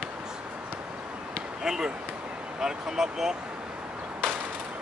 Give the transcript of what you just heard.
Remember, gotta come up more.